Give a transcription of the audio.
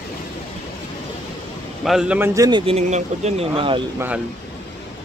Mahal naman dyan eh. Tinignan ko dyan eh. Mahal, mahal.